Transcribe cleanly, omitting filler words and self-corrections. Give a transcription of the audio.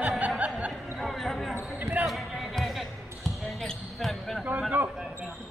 Go, go.